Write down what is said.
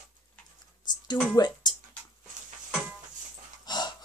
Let's do it.